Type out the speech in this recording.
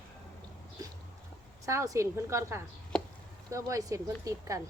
ซาวเส้นเพิ่นก่อนค่ะ เพื่อบ่ให้เส้นเพิ่นติดกัน